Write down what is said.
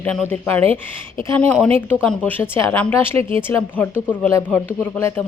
নদীর পাড়ে। এখানে অনেক দোকান বসেছে। আর আমরা আসলে গিয়েছিলাম ভর দুপুরবেলায়। ভর দুপুরবেলায় তেমন।